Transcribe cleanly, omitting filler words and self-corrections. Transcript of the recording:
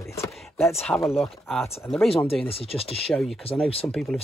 Let's have a look at, and the reason I'm doing this is just to show you, because I know some people have